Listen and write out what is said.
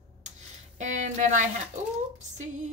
And then I have, oopsie.